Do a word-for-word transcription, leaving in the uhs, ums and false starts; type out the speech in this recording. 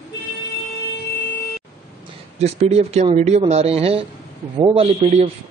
जिस P D F की हम वीडियो बना रहे हैं वो वाली P D F.